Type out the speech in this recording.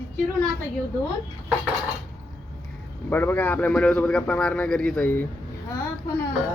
चिरून आता घेऊ दोन. बरं बघा, आपल्या मंडळासोबत गप्पा मारणं गरजेचं आहे. हा, पण.